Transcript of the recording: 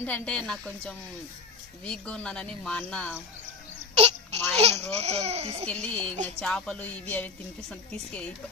ఏంటంటే నాకు కొంచెం వీక్గా ఉన్నానని మా అన్న మా ఆయన రోజు తీసుకెళ్ళి ఇంకా చేపలు ఇవి అవి తినిపిస్తాను.